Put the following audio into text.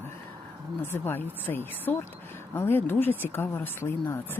Називають цей сорт, але дуже цікава рослина. Це